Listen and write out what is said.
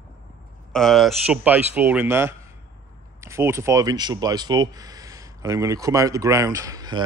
Sub-base floor in there, 4 to 5 inch sub-base floor, and I'm going to come out the ground.